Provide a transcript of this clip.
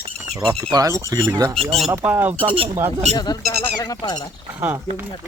Rocky पळाय बघतो गेली का? एवढा चालला भात झाला. लागला ना पळायला. हा.